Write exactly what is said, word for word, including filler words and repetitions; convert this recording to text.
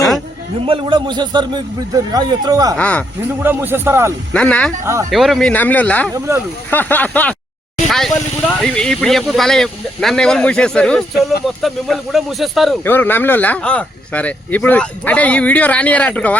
మిమ్మల్ని కూడా మూసేస్తారు. మీకు ఇద్దరు ఎత్తురుగా ఆ. నిన్ను కూడా మూసేస్తారు వాళ్ళు. నన్నా? ఆ. ఎవరు, మీ నమ్లోళ్ళా? మిమ్మల్ని మిమ్మల్ని కూడా. ఇ- ఇప్పుడు చెప్పు, భలే చెప్పు. నన్ను ఎవరు మూసేస్తారు? ఎస్టోళ్ళు మొత్తం మిమ్మల్ని కూడా మూసేస్తారు. ఎవరు, నమ్లోళ్ళా? ఆ. సరే, ఇప్పుడు అంటే ఈ వీడియో రానియరు అంటున్నావా?